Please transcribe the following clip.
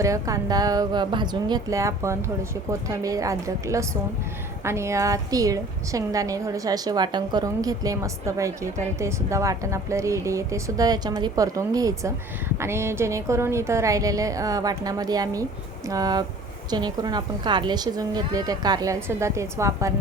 कांदा भाजून घेतला आहे आपण, थोडीशी कोथिंबीर, अद्रक, लसूण आणि तीळ, शेंगदाणे थोडेसे असे वाटण करून घेतले मस्तपैकी. तर ते सुद्धा वाटण आपलं रेडी आहे, ते सुद्धा याच्यामध्ये परतून घ्यायचं. आणि जेणेकरून इथं राहिलेले वाटणामध्ये आम्ही जेणेकरून आपण कारले शिजून घेतले, त्या कारल्यालासुद्धा तेच वापरणार.